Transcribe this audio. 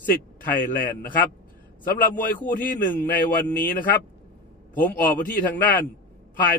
สิทธิ์ไทยแลนด์นะครับสำหรับมวยคู่ที่1ในวันนี้นะครับ ผมออกไปที่ทางด้านพาย